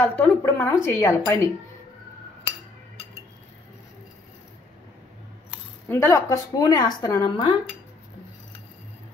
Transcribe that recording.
ఇప్పుడు మనం చెయ్యాలి పని. ఇందులో ఒక్క స్పూన్ వేస్తున్నానమ్మా.